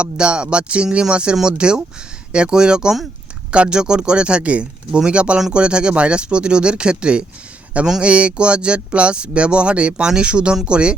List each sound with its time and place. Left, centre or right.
0.0 s speech: right